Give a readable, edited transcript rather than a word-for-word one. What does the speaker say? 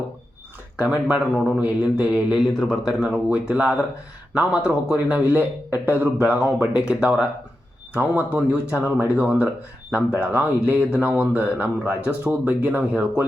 Comment ಮಾಡ್ರಿ ನೋಡೋಣ. ಎಲ್ಲಿಂದ ಎಲ್ಲೆಲ್ಲಿಂದ ಬರ್ತಾರೆ ನನಗೂ ಗೊತ್ತಿಲ್ಲ. ಆದ್ರೆ ನಾವು ಮಾತ್ರ ಹೊಕ್ಕೋರಿ. ನಾವು ಇಲ್ಲೇ ಎಷ್ಟಾದ್ರು ಬೆಳಗಾವಿ ಬಡ್ಡೆಕ್ಕಿದ್ದವ್ರ. ನಾವು ಮತ್ತೊಂದು ನ್ಯೂಸ್ ಚಾನಲ್ ಮಾಡಿದೆವು ಅಂದ್ರೆ ನಮ್ಮ ಬೆಳಗಾವಿ ಇಲ್ಲೇ ಇದ್ದು ನಾವು ಒಂದು ನಮ್ಮ ರಾಜ್ಯೋತ್ಸವದ ಬಗ್ಗೆ ನಾವು.